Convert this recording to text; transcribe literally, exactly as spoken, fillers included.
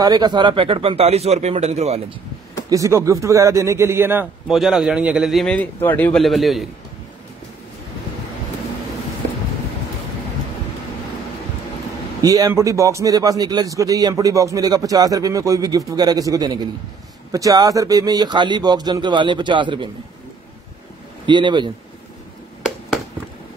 सारे का सारा पैकेट पैंतालीस सौ रुपए में डन करवा लें जी। किसी को गिफ्ट वगैरह देने के लिए ना मौजा लग जाएंगी अगले दिन में, ਤੁਹਾਡੀ भी बल्ले बल्ले हो जाएगी। ये एम्प्टी बॉक्स मेरे पास निकला, जिसको चाहिए एम्प्टी बॉक्स मिलेगा पचास रुपए में, कोई भी गिफ्ट वगैरह किसी को देने के लिए पचास रुपए में ये खाली बॉक्स डन करवा लें पचास रुपए में। ये ले भाईजान।